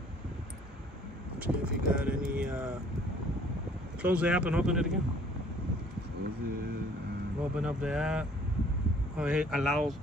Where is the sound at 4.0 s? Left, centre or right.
Centre.